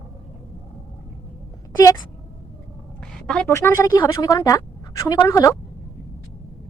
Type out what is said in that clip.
3x। তাহলে প্রশ্নানুসারে কি হবে সমীকরণটা? সমীকরণ হলো